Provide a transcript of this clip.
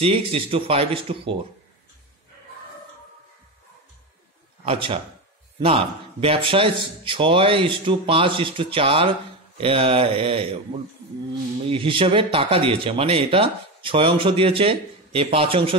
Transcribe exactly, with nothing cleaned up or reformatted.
Six is to five is to four. আচ্ছা না, ব্যবসায় ছয় is to পাঁচ is to চার হিসাবে টাকা দিয়েছে, মানে এটা ছয় অংশ দিয়েছে, এ পাঁচ অংশ।